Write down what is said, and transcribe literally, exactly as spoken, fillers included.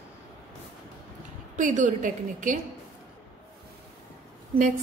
അപ്പോൾ ഇതൊരു technique. Next.